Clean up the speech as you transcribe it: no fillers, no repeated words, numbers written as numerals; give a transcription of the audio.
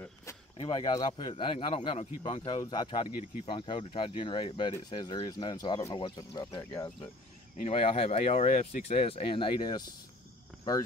Anyway, guys, I don't got no coupon codes. I tried to get a coupon code to try to generate it, but it says there is none, so I don't know what's up about that, guys. But anyway, I have ARF, 6S, and 8S version.